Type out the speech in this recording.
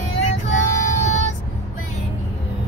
Miracles when you.